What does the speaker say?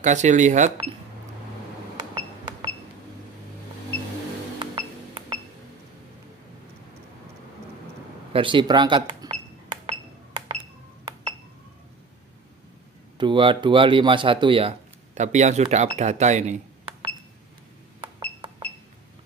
Kasih lihat versi perangkat 2251 ya, tapi yang sudah update ini.